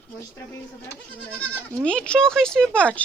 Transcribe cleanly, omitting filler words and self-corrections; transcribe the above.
Може, треба їх забрати, щоб вона їх не бачила? Нічого, хай собі бачить.